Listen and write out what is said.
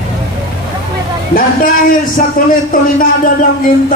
Na dahil sa tuloy-tulinada ng.